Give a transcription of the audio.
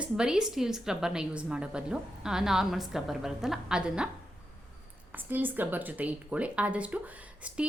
ಬರೀ steel ಸ್ಕ್ರಬ್ಬರ್ನ use ಮಾಡೋ ಬದಲು ನಾರ್ಮಲ್ ಸ್ಕ್ರಬ್ಬರ್ ಬರುತ್ತಲ್ಲ, ಅದನ್ನು ಸ್ಟೀಲ್ ಸ್ಕ್ರಬ್ಬರ್ ಜೊತೆ ಇಟ್ಕೊಳ್ಳಿ. ಆದಷ್ಟು ಸ್ಟೀಲ್.